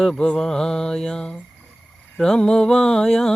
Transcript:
ભવાયા રમવાયા.